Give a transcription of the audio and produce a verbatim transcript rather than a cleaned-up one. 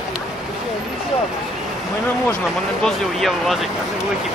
Мене можна, мене дозвіл є вилазити на невеликий.